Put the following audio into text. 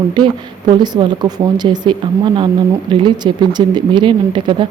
ఉంటే పోలీసు వాళ్ళకు ఫోన్ చేసి అమ్మ నాన్నను రిలీజ్ చేపించింది మీరేనంటే కదా.